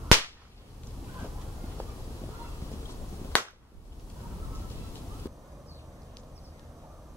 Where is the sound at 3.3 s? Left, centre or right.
Left.